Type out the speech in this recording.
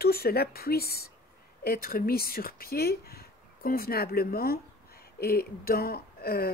Tout cela puisse être mis sur pied convenablement et dans